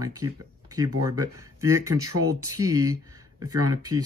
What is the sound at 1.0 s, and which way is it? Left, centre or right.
Speech, centre.